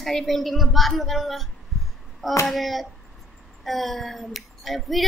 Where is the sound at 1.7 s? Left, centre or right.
Centre.